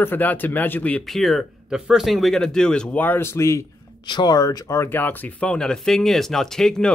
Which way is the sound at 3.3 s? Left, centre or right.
Left.